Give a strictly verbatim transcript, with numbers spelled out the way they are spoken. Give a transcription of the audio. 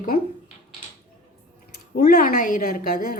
இருக்கும் உள்ளே, ஆனால் ஈரம் இருக்காது.